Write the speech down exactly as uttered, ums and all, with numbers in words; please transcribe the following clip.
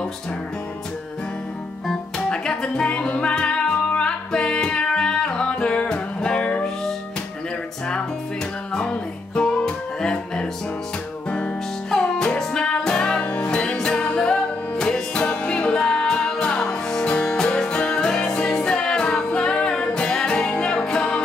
Folks turn into them. I got the name of my old rock band right under a nurse, and every time I'm feeling lonely, that medicine still works. It's my love, things I love, it's the people I lost, it's the lessons that I've learned that ain't never come.